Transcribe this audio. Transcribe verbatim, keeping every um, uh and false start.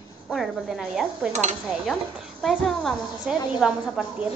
Un árbol de Navidad, pues vamos a ello. Para eso vamos a hacer y vamos a partir.